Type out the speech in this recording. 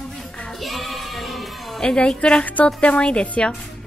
え、じゃあいくら太ってもいいですよ。